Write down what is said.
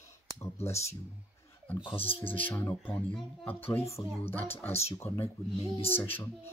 God bless you and cause his face to shine upon you. I pray for you that as you connect with me in this section,